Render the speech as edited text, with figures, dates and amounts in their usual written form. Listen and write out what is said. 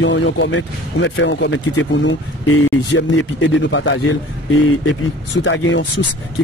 Yon comment, ou mèt fè yon comment kite pou nou, e j'aime ni epi ede nou pataje l, epi si w ta gen yon sous ki.